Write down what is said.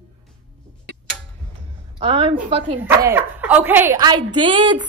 I'm fucking dead. Okay, I did.